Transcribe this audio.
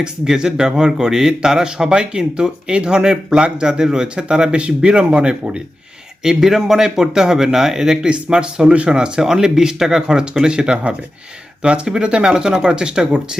Gazette ব্যবহার করি, তারা সবাই কিন্তু এই ধরনের প্লাগ যাদের রয়েছে তারা বেশি বিড়ম্বনায় পড়ি। এই বিড়ম্বনায় পড়তে হবে না, এর একটা স্মার্ট সলিউশন আছে, অনলি 20 টাকা খরচ করলে সেটা হবে। তো আজকে ভিডিওতে আমি আলোচনা করার চেষ্টা করছি।